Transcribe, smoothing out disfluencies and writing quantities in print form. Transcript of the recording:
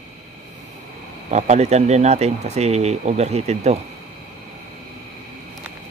Papalitan din natin kasi overheated to.